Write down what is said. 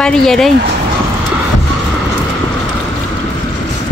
Đi về đi.